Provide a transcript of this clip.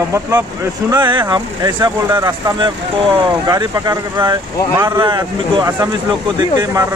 मतलब सुना है हम, ऐसा बोल रहा है, रास्ता में को गाड़ी पकड़ रहा है, मार रहा है आदमी को, आसामीज लोग को देख के मार।